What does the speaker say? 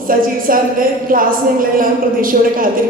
സജീവ് സാറിന്റെ ക്ലാസ് ഞങ്ങളെല്ലാം പ്രതീക്ഷയോടെ കാത്തിരിക്കും.